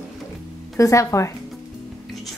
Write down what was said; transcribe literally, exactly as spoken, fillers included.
Who's that for?